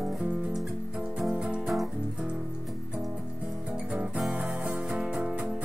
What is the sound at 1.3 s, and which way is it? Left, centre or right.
Music, centre.